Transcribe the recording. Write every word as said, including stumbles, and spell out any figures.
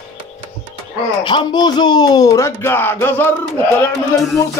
حمبوزو رجع جزر وطلع من الموسم.